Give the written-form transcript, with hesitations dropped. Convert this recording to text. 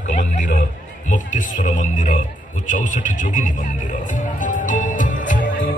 ମନ୍ଦିର, ମୁକ୍ତେଶ୍ୱର ମନ୍ଦିର ଓ 64 ଯୋଗିନୀ ମନ୍ଦିର।